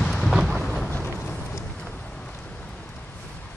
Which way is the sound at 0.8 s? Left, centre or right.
Left.